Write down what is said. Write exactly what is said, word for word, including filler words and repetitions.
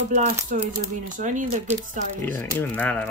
Blastoise or Venusaur, any of the good starters. Even, even that, I don't.